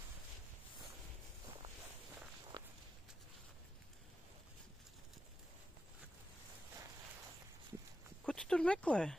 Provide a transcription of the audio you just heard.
Ko tu tur meklē?